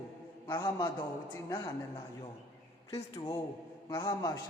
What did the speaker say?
ngaq ha maf dawq uqcif narhaq naeqlaf yawq. Kiristu-or, ngaq ha maf